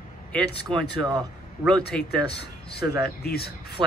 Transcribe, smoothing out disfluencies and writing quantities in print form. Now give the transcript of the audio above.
It's going to rotate this so that these